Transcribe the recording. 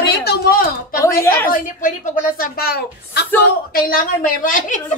Paborito mo. Pag may sabaw, hindi pwede pag wala sabaw. Ako, kailangan may rice.